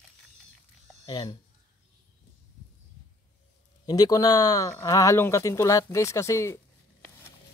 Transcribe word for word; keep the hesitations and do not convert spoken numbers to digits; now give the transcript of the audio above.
Ayan. Hindi ko na hahalongkatin to lahat guys kasi.